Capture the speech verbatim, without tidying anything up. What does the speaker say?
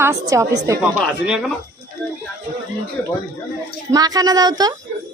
আসছে অফিস থেকে। বাবা আসেনি এখনো? মাখানা দাও তো।